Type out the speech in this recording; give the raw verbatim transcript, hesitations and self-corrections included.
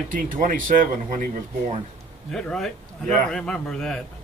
nineteen twenty-seven when he was born. Is that right? I Yeah. don't remember that.